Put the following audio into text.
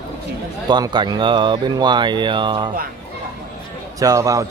Toàn cảnh ở bên ngoài chờ vào.